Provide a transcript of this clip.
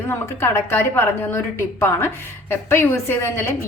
ഇത് നമുക്ക് കടക്കാർ പറഞ്ഞു തന്നൊരു ടിപ്പാണ്. എപ്പോൾ യൂസ് ചെയ്ത് കഴിഞ്ഞാലും.